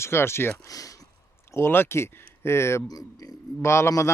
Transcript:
Karşıya. Ola ki bağlamadan.